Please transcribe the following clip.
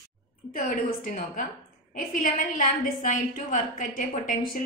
Third question നോക്കാം. A filament lamp designed to work at a potential